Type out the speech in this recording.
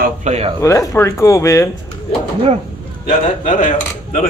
Playhouse. Well, that's pretty cool, man. Yeah. Yeah, that'll help. That'll